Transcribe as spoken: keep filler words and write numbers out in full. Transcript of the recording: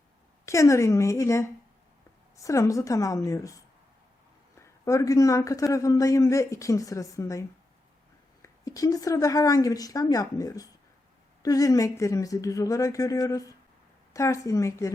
Kenar ilmeği ile sıramızı tamamlıyoruz. Örgünün arka tarafındayım ve ikinci sırasındayım. İkinci sırada herhangi bir işlem yapmıyoruz. Düz ilmeklerimizi düz olarak örüyoruz. Ters ilmeklerimizi